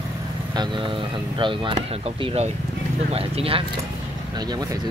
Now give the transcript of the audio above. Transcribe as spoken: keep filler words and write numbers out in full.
Hàng hàng rời ngoài, hàng công ty rời, chứ không phải hàng chính hãng. Là anh em có thể sử.